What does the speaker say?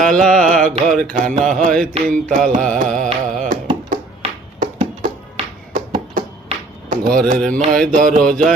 ঘরখানা হয় তিনতলা। ঘরের নয় দরজা।